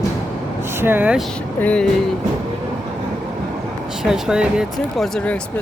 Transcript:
শেষ, এই শেষ হয়ে গেছে পর্যটক এক্সপ্রেস।